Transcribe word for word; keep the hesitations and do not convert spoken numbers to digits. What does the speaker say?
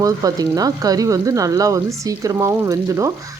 போது பார்த்திங்கன்னா கறி வந்து நல்லா வந்து சீக்கிரமாகவும் வெந்துடும்.